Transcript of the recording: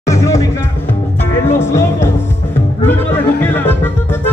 Crónica en Los Lomos, Loma de Juquila.